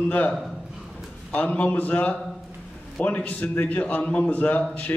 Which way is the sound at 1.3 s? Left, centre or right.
Left.